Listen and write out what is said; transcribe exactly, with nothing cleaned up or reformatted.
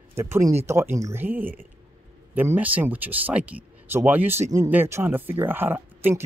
They're putting the thought in your head. They're messing with your psyche. So while you're sitting there trying to figure out how to think